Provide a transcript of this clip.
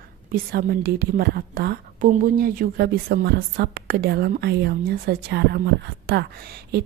bisa mendidih merata, bumbunya juga bisa meresap ke dalam ayamnya secara merata.